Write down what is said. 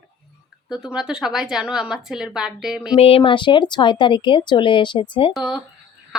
তো তোমরা তো সবাই জানো আমার ছেলের বার্থডে মে মাসের 6 তারিখে চলে এসেছে। তো।